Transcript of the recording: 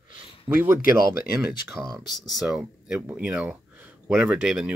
We would get all the image comps. So, it, you know, whatever day the new